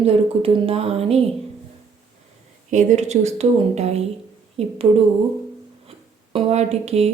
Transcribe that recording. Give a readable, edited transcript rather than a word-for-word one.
దొరుకుతుందా అని ఎదురు చూస్తూ ఉంటాయి. ఇప్పుడు వాటికి.